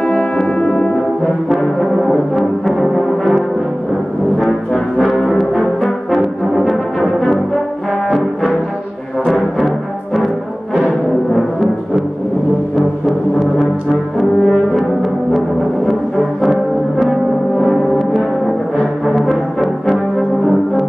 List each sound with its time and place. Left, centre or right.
0.6 s brass instrument: left
1.5 s brass instrument: centre
10.1 s music: centre
14.4 s brass instrument: centre
17.6 s music: centre
19.1 s brass instrument: centre